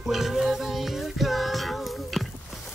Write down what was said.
Wherever you go.